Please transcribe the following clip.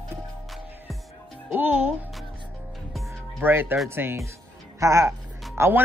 Ooh. Bred 13s. Haha. I want.